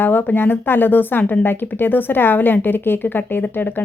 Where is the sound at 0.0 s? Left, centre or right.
Left.